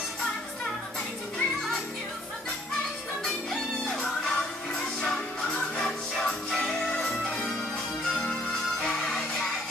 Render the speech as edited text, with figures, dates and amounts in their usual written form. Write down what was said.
Find a style that makes you feel like you, something fresh, something new. Come on out, give it a shot, that's your cue. Yeah.